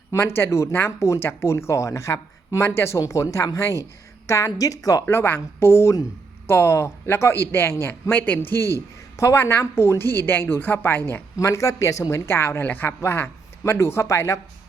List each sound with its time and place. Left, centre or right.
0.1 s a woman's voice: left
5.0 s speech: left
11.3 s speech: left